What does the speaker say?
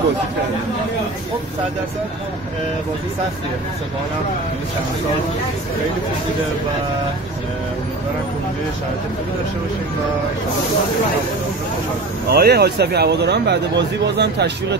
بازی کردیم. خب 100% بازی سختیه. سپاهان هم این چند سال خیلی خوب بوده و امیدوارم که اونجا یه شرایط خوبی داشته باشیم و آقای حاج صفی، هواداران بعد بازی بازم تشویق.